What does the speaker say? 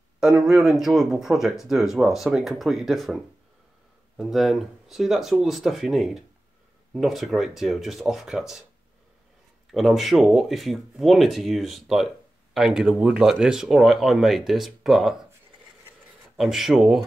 And a real enjoyable project to do as well, something completely different. And then, see, that's all the stuff you need. Not a great deal, just offcuts. And I'm sure if you wanted to use like angular wood like this, all right, I made this, but I'm sure